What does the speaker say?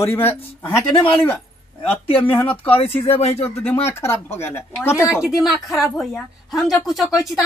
में अहाँ के नहीं मालूम है, एते मेहनत करै छी जे वही जो दिमाग खराब भ गेल है। कते के दिमाग खराब होइया? हम जब कुछो कहै छी त।